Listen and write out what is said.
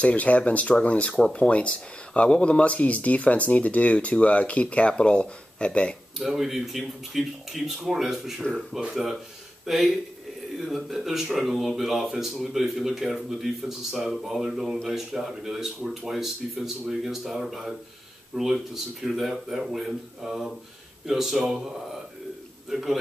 Crusaders have been struggling to score points. What will the Muskies defense need to do to keep Capital at bay? Well, we need to keep scoring, that's for sure. But they're struggling a little bit offensively, but if you look at it from the defensive side of the ball, they're doing a nice job. You know, they scored twice defensively against Otterbein, really to secure that win. So they're going to